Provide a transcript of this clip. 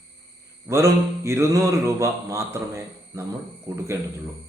വെറും 200 രൂപ മാത്രമേ നമ്മൾ കൊടുക്കേണ്ടതുള്ളൂ.